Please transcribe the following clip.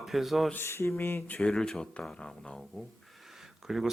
앞에서 심히 죄를 지었다라고 나오고, 그리고.